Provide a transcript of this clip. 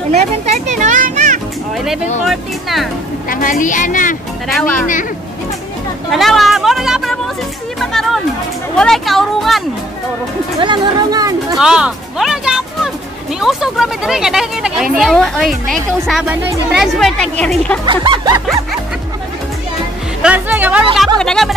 11:30 na na. Oh, 11:14 na. Tanghalian na. Tanawa. Kanina. Tanawa, mo na nga pala mo sistema karon. Walay kaurungan. Walang urungan. Oh, mo na gapon. Ni usog ra mi diri kay dahil kay Oy, ni oy, nay kausaban oy, ni transfer tag area. Transfer nga mo gapon daga.